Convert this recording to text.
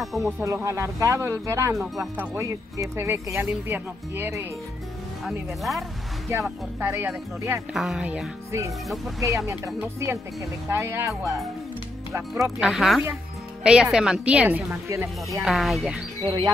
Como se los ha alargado el verano, hasta hoy que se ve que ya el invierno quiere anivelar, ya va a cortar ella de florear. Ah, ya. Sí, no porque ella mientras no siente que le cae agua, la propia lluvia, ella se mantiene. Ella se mantiene floreando. Ah, ya. Pero ya.